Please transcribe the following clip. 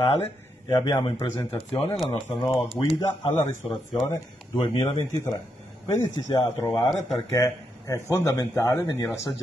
E abbiamo in presentazione la nostra nuova guida alla ristorazione 2023. Veniteci a trovare perché è fondamentale venire a assaggiare.